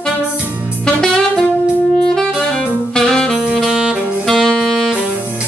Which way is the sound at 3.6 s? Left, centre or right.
Centre.